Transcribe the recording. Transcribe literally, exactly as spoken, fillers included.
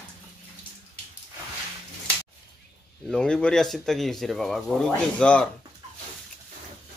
লুঙ্গি পরি আসছি তা কি হয়েছে রে বাবা, গরুর যে জ্বর।